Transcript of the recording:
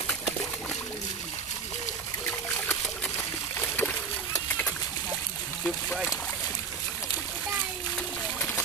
Все, хватит.